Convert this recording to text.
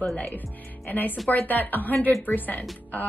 Life. And I support that 100%.